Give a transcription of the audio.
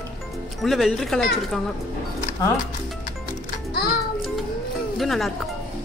உள்ள வெள்ளரிக்காய் வச்சிருக்காங்க. இது நல்லா இருக்கு.